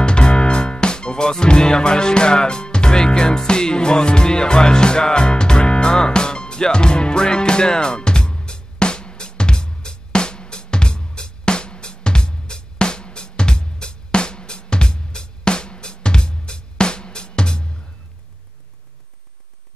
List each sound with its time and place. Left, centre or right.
0.0 s music: left